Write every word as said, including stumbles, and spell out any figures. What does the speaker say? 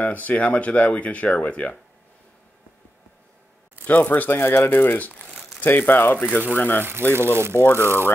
See how much of that we can share with you. So first thing I gotta do is tape out, because we're gonna leave a little border around.